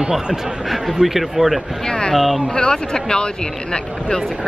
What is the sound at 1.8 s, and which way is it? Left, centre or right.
Speech, left.